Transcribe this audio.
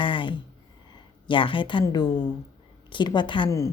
อยากให้ท่านดู คิดว่าท่าน